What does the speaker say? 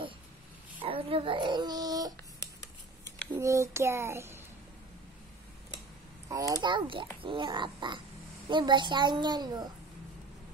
Aku coba ini. Ini guys. Kalian tahu gak ini apa? Ini bahasanya loh.